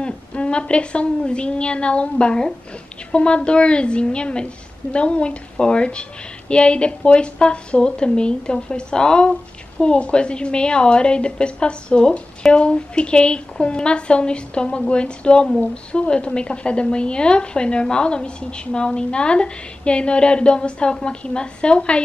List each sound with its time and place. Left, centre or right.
0.0 s a woman's voice: left